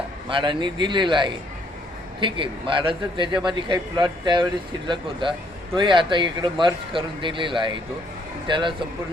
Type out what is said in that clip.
म्हाडांनी दिलेला आहे. ठीक आहे, म्हाडाचं त्याच्यामध्ये काही प्लॉट त्यावेळेस शिल्लक होता, तोही आता इकडं मर्ज करून दिलेला आहे. तो त्याला संपूर्ण.